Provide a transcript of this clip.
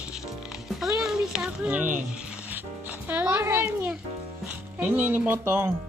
Aku yang bisa, aku yang bisa. Ini potong.